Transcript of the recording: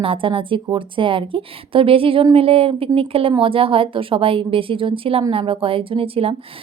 নাচানাচি করছে আর কি। তো বেশি জন মিলে পিকনিক খেলে মজা হয়, তো সবাই বেশি জন ছিলাম না, আমরা কয়েকজনই ছিলাম।